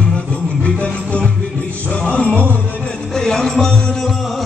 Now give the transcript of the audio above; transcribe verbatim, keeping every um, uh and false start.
തുമ്പിതൻ തുമ്പിൽ വിശ്വമാമോദകത്തെ അമ്മാനമാ.